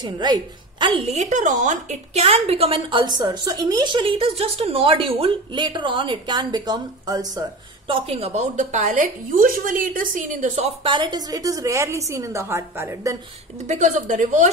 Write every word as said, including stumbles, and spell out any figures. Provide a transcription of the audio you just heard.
Right? And later on, it can become an ulcer. So initially it is just a nodule. Later on, it can become ulcer. Talking about the palate, usually it is seen in the soft palate, it is rarely seen in the hard palate. Then because of the reversion,